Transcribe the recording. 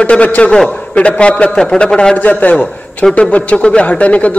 छोटे बच्चे को बेटा पाप लगता है, फटाफट हट जाता है वो। छोटे बच्चे को भी हटाने का।